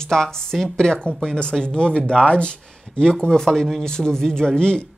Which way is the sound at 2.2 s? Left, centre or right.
Left.